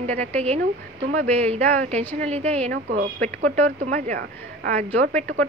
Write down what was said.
ಇಂಡೈರೆಕ್ಟಾಗಿ ಏನು ತುಂಬ ಟೆನ್ಷನಲ್ಲಿದೆ, ಏನೋ ಪೆಟ್ಟು ಕೊಟ್ಟವ್ರು ತುಂಬ ಜೋರು ಪೆಟ್ಟು.